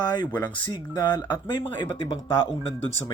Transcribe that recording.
Walang signal at may mga iba't ibang taong nandun sa may